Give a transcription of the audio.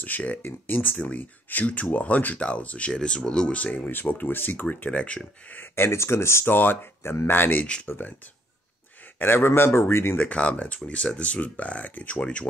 A share and instantly shoot to $100 a share. This is what Lou was saying when he spoke to a secret connection. And it's going to start the managed event. And I remember reading the comments when he said, this was back in 2020.